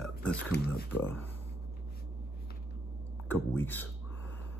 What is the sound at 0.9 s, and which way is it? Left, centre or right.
Speech, centre.